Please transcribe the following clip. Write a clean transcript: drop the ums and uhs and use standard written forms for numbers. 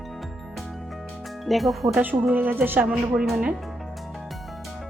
দেখো ফোটা শুরু হয়ে গেছে সামান্য পরিমাণে।